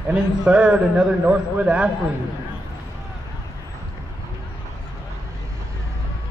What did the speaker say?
And in third, another Northwood athlete.